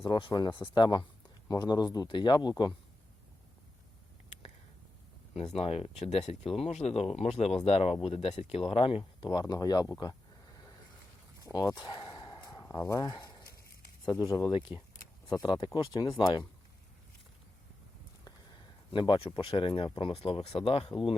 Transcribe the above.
Зрошувальна система. Можна роздути яблуко. Не знаю, чи 10 кг, можливо, з дерева буде 10 кг товарного яблука. От. Але це дуже великі затрати коштів, не знаю. Не бачу поширення в промислових садах луни.